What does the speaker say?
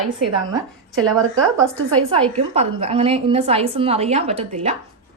Size ഏതാണെന്ന്. ചിലവർക്ക് bus size ആയിരിക്കും പറയുന്നത്. അങ്ങനെ ഇന്ന സൈസ് ഒന്നും അറിയാൻ പറ്റത്തില്ല.